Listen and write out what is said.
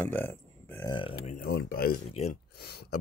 Not that bad. I mean, I wouldn't buy this again. I